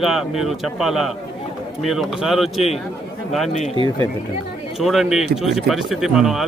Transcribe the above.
మీరు చెప్పాలా? మీరు ఒకసారి వచ్చి దాన్ని చూడండి. చూసి పరిస్థితి మనం.